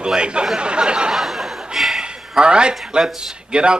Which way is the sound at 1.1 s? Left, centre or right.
Centre.